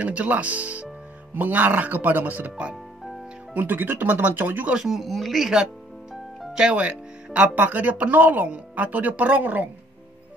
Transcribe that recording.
Yang jelas mengarah kepada masa depan. Untuk itu teman-teman cowok juga harus melihat cewek, apakah dia penolong atau dia perongrong.